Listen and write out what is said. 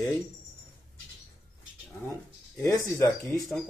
Então, esses daqui estão